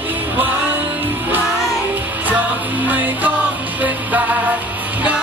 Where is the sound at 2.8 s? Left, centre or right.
Right.